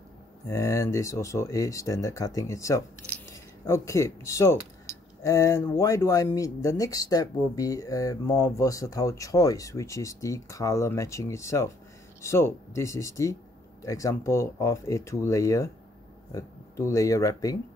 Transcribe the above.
And this also a standard cutting itself. Okay, so and why do I mean the next step will be a more versatile choice, which is the color matching itself. So this is the example of a two-layer wrapping.